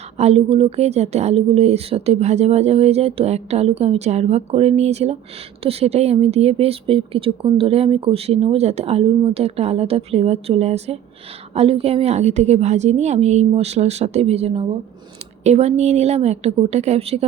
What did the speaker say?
আলুগুলোকে, যাতে আলুগুলো এর সাথে ভাজা ভাজা হয়ে যায়। তো একটা আলুকে আমি চার ভাগ করে নিয়েছিলাম, তো সেটাই আমি দিয়ে বেশ বেশ কিছুক্ষণ ধরে আমি কষিয়ে নেবো, যাতে আলুর মধ্যে একটা আলাদা ফ্লেভার চলে আসে। আলুকে আমি আগে থেকে ভাজিনি, আমি এই মশলার সাথে ভেজে নেবো। এবার নিয়ে নিলাম একটা গোটা ক্যাপসিকাম।